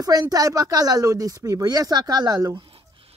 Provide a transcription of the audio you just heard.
Different type of callaloo, this people. Yes, a callaloo.